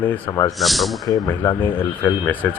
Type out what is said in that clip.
સમાજના પ્રમુખે મહિલાને એલફેલ મેસેજ.